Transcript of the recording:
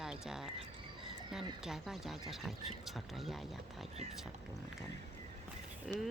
ยายจะ นั่นยายว่ายายจะถ่ายคลิป short อะยายอยากถ่ายคลิป short ดูเหมือนกัน เอ